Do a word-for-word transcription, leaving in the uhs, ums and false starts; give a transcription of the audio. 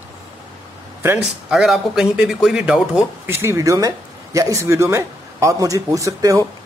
Friends, अगर आपको कहीं पे भी कोई भी डाउट हो पिछली वीडियो में या इस वीडियो में, आप मुझे पूछ सकते हो।